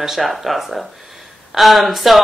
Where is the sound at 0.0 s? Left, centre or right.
Centre.